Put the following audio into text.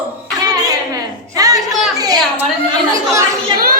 হ্যাঁ।